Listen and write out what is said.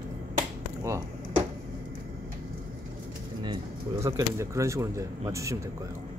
와. 네. 뭐 6개를 이제 그런 식으로 이제 맞추시면 될 거예요.